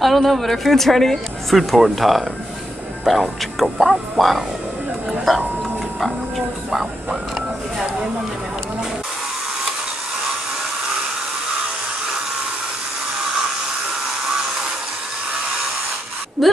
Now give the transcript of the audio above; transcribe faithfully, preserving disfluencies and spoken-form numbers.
I don't know, but our food's ready. Food porn time. Bow, chicka, wow, wow. Bow, bow, chicka, wow, wow.